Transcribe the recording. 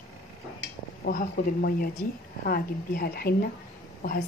وهاخد المية دي هعجن بيها الحنة.